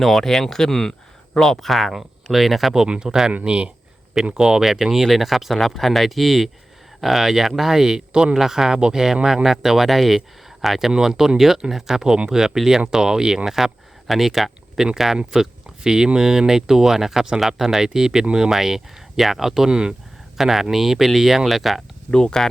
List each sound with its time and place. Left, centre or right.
0.0 s speech: centre
2.8 s speech: centre
4.4 s speech: centre
20.4 s speech: centre
22.1 s speech: centre